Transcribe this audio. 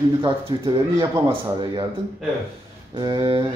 Günlük aktivitelerini yapamaz hale geldin. Evet.